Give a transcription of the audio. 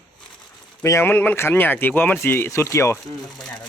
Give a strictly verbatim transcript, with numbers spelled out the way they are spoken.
เป็นหยังมันมันขันยากตีกว่ามันสิสุดเกี่ยว มันบ่ยาก